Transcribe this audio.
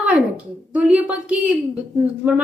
হয় নাকি? দলীয় পদ কি? তোমার?